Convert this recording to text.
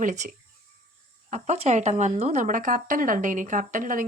വിളിച്ച്. അപ്പോൾ ചേട്ടൻ വന്നു. നമ്മുടെ കർട്ടൻ ഇടണ്ടേ, ഇനി കർട്ടൻ ഇടണമെങ്കിൽ.